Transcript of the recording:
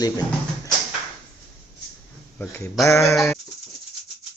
Sleeping. Okay, bye.